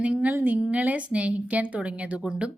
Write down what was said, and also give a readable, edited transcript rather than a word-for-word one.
നിങ്ങൾ നിങ്ങളെ സ്നേഹിക്കാൻ തുടങ്ങിയതുകൊണ്ടും.